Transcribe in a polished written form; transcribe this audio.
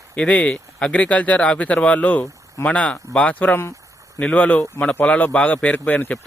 ఇది agriculture officer వాళ్ళు మన భాస్వరం నిల్వలు మన పొలాల్లో బాగా పేరుకుపోయాయని చెప్తున్నారు.